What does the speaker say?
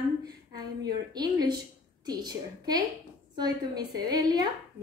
I'm your English teacher, okay? Soy tu Miss Evelia.